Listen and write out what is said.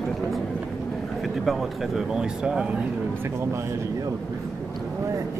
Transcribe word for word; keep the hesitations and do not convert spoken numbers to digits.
Fête départ retraite vendredi soir, elle a mis cinquante ans de mariage hier, donc oui. Ouais.